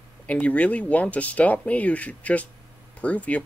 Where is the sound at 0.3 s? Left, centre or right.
Centre.